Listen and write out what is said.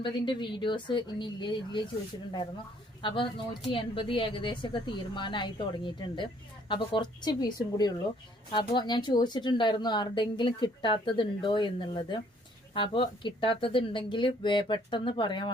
180-ന്റെ videos ഇനി ഇല്ലേ ഇല്ലേ ചോദിച്ചിട്ടുണ്ടായിരുന്നു. അപ്പോൾ 180 ഏകദേശമൊക്കെ തീരുമാനമായി തുടങ്ങിയിട്ടുണ്ട്. അപ്പോൾ കുറച്ച് പീസും കൂടി ഉള്ളൂ. അപ്പോൾ ഞാൻ ചോദിച്ചിട്ടുണ്ടായിരുന്നു ആരുടെങ്കിലും കിട്ടാത്തതുണ്ടോ എന്നുള്ളത്. അപ്പോൾ കിട്ടാത്തതുണ്ടെങ്കിൽ പെട്ടെന്ന് പറയാൻ.